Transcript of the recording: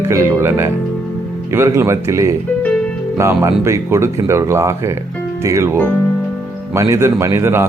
உள்ளன. இவர்கள் மத்தியிலே நாம் அன்பை கொடுக்கின்றவர்களாக திகழ்வோம். மனிதன் மனிதனாக.